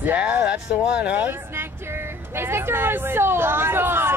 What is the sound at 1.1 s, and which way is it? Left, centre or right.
Speech, right.